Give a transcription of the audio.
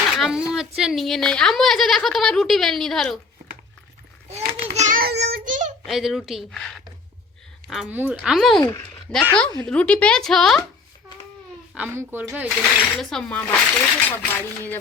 আম্মু হচ্ছে নিয়ে নেয়। আম্মু এই যে দেখো তোমার রুটি বেলনি, ধরো এই যে রুটি। আম্মু আম্মু দেখো রুটি পেয়েছো? আম্মু করবে, ওই জন্য এগুলো সব মা বার করেছে, সব বাড়ি নিয়ে যাবে।